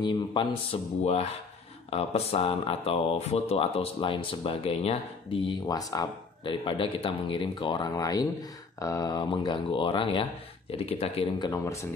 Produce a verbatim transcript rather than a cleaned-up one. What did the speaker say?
Menyimpan sebuah uh, pesan atau foto atau lain sebagainya di WhatsApp daripada kita mengirim ke orang lain, uh, mengganggu orang ya. Jadi kita kirim ke nomor sendiri.